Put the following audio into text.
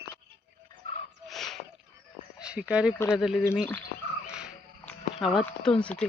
ಶಿಕಾರಿಪುರದಲ್ಲಿದ್ದೀನಿ. ಅವತ್ತು ಒಂದು ಸತಿ.